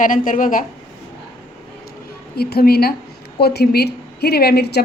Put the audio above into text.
त्यानंतर बघा इथं मी ना कोथिंबीर, हिरव्या मिरच्या.